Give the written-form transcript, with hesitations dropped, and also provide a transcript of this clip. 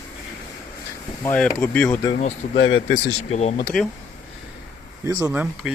Має пробігу 99 тисяч кілометрів. І за ним приїхав.